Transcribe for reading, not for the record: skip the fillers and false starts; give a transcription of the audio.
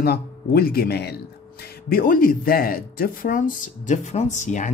والجمال. بيقول لي the difference، difference يعني.